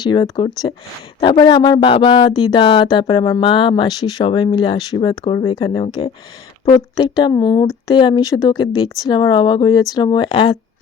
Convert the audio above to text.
আশীর্বাদ করছে। তারপরে আমার বাবা, দিদা, তারপরে আমার মা, মাসি সবাই মিলে আশীর্বাদ করবে এখানে ওকে। প্রত্যেকটা মুহূর্তে আমি শুধু ওকে দেখছিলাম আর অবাক হয়ে যাচ্ছিলাম, ও এত।